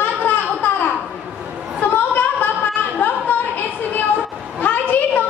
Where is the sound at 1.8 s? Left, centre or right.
Left.